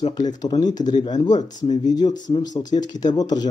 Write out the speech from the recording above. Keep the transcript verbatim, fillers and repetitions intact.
التسويق الإلكتروني، تدريب عن بعد، تصميم فيديو، تصميم صوتيات، كتابة وترجمة.